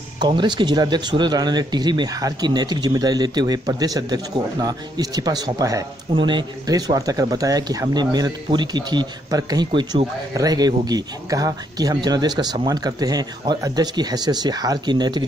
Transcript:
कांग्रेस के जिलाध्यक्ष सूरज राणा ने टिहरी में हार की नैतिक जिम्मेदारी लेते हुए प्रदेश अध्यक्ष को अपना इस्तीफा सौंपा है। उन्होंने प्रेस वार्ता कर बताया कि हमने मेहनत पूरी की थी, पर कहीं कोई चूक रह गई होगी। कहा कि हम जनादेश का सम्मान करते हैं और अध्यक्ष की हैसियत से हार की नैतिक।